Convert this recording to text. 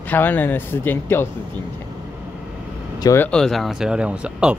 台湾人的时间就是金钱。9月23号16点52。